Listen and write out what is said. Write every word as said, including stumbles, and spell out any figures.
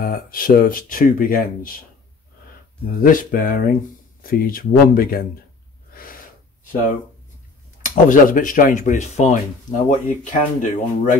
Uh, serves two big ends. Now this bearing feeds one big end. So obviously that's a bit strange, but it's fine. Now what you can do on regular